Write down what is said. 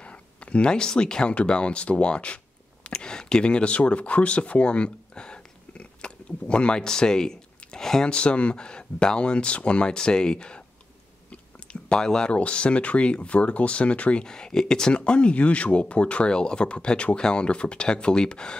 Nicely counterbalance the watch, giving it a sort of cruciform, one might say handsome balance, one might say bilateral symmetry, vertical symmetry. It's an unusual portrayal of a perpetual calendar for Patek Philippe.